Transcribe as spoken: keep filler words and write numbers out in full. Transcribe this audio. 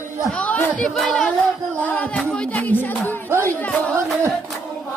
একলা একলা ওই ঘরে।